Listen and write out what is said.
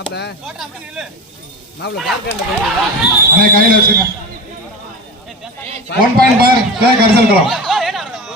அண்ணே, கையில வச்சுங்க. 1 point for K Karisalkulam.